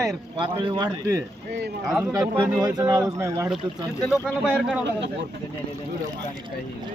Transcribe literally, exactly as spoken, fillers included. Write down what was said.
पातळी वाढते, अजून काय कमी व्हायचं नावच नाही, वाढतच चालते. लोकांना बाहेर काढावं लागतं.